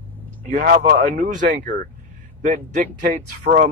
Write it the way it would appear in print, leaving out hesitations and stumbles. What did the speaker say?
You have a news anchor that dictates from